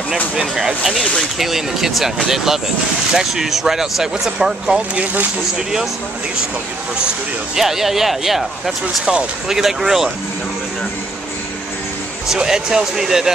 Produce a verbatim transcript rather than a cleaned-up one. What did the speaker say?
I've never been here. I, I need to bring Kaylee and the kids down here. They'd love it. It's actually just right outside. What's the park called? Universal Studios? I think it's just called Universal Studios. Yeah, yeah, yeah, yeah. That's what it's called. Look at that gorilla. Never been there. So Ed tells me that. Uh,